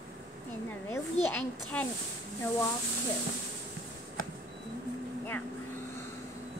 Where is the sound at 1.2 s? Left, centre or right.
Centre.